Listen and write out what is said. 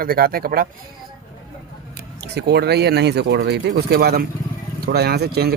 दिखाते हैं कपड़ा सिकोड़ रही है नहीं सिकोड़ रही, ठीक। उसके बाद हम थोड़ा यहाँ से चेंज।